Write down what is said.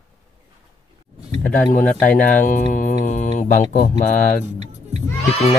Dadaan muna tayo ng bangko, titingnan.